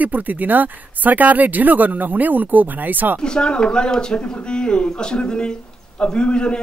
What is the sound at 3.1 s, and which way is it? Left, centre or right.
Speech, left.